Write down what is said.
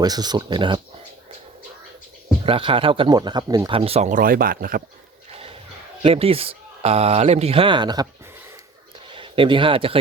วยสุดๆเลยนะครับ ราคาเท่ากันหมดนะครับ 1,200 บาทนะครับ เล่มที่ 5นะครับ เล่มที่ 5จะ